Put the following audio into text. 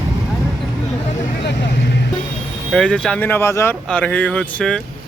এই যে চান্দিনা বাজার, আর এই হচ্ছে